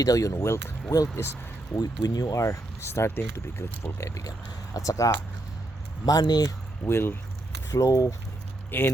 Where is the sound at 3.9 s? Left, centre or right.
Left.